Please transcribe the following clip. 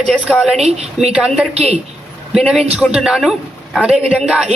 చేసుకోవాలని మీకు అందరికీ వినవించుకుంటున్నాను. అదేవిధంగా.